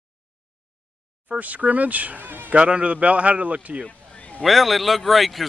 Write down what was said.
First scrimmage, got under the belt. How did it look to you? Well, it looked great because